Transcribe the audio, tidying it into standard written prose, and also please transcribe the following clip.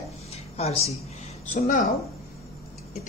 RC. So now it